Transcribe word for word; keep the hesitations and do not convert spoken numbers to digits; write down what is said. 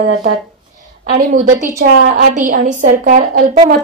जातात आणि मुदतीच्या आधी आणि सरकार अल्पमत.